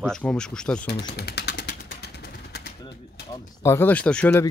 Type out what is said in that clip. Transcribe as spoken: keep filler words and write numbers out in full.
Uçmamış kuşlar sonuçta. Arkadaşlar şöyle bir